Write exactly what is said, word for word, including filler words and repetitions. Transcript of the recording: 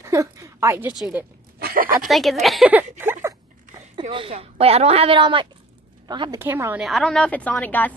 Alright, just shoot it. I think it's... Okay, watch out. Wait, I don't have it on my... I don't have the camera on it. I don't know if it's on it, guys.